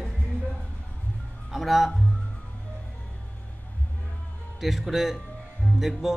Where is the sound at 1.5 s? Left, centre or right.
Centre.